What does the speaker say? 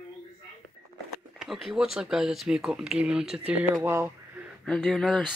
Okay, what's up guys, it's me, Colton Gaming 123 here. Well, I'm gonna do another